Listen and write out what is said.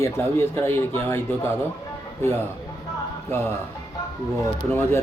ఎట్లా చేసుకురా, ఈయనకి ఏమైందో కాదో. ఇక పునమాచారి.